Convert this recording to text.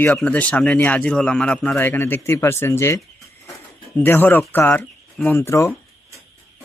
আপনাদের সামনে নিয়ে হাজির হলাম। আর আপনারা এখানে দেখতেই পারছেন যে দেহ রক্ষার মন্ত্র।